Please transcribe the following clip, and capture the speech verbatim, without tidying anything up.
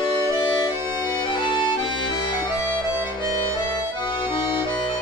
(no speech)